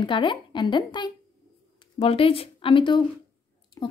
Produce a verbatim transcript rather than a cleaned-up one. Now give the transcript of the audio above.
Current and then time. Voltage আমি তো।